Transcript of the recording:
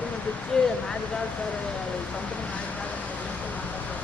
తెచ్చి నాది కాదు సార్, ఈ సంతకం నాది కాదని చెప్పేసి మాట్లాడతారు.